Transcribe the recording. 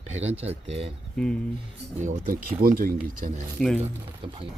배관 짤 때 어떤 기본적인 게 있잖아요. 네. 그러니까 어떤 방향.